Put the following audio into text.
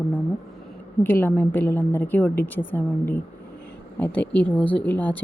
ఇంక ఇలా మేము పిల్లలందరికీ వడ్డించేసామండి. అయితే ఈరోజు ఇలా.